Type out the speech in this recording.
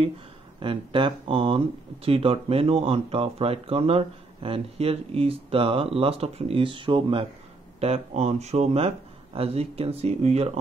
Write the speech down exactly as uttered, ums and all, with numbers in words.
And tap on three dot menu on top right corner, and here is the last option is show map. Tap on show map. As you can see, we are